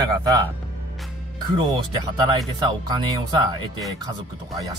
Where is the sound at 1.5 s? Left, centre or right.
Centre.